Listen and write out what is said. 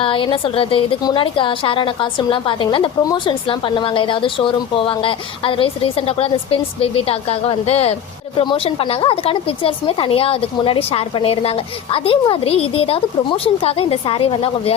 என்ன சொல்கிறது, இதுக்கு முன்னாடி ஷேர் ஆன காஸ்டியூம்லாம் பார்த்தீங்கன்னா இந்த ப்ரொமோஷன்ஸ்லாம் பண்ணுவாங்க. ஏதாவது ஷோரூம் போவாங்க. அதர்வைஸ் ரீசெண்டாக கூட அந்த ஸ்பின்ஸ் பேபி டாக்காக வந்து ஒரு ப்ரொமோஷன் பண்ணாங்க. அதுக்கான பிக்சர்ஸுமே தனியாக அதுக்கு முன்னாடி ஷேர் பண்ணியிருந்தாங்க. அதே மாதிரி இது ஏதாவது ப்ரொமோஷனுக்காக இந்த சாரீ வந்து அவங்க வியர்